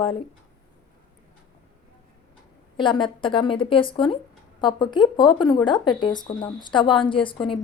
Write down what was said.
ఇలా మెత్తగా మెదిపేసుకొని పప్పుకి పోపును కూడా పెట్టేసుకుందాం. స్టవ్ ఆన్ చేసుకొని.